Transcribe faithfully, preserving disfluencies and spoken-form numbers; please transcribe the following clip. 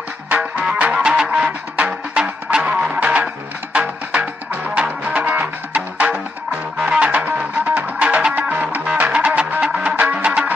(no speech)